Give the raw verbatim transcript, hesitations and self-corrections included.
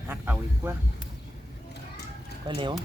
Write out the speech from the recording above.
หักเอาอีกว่า ก็เร็ว.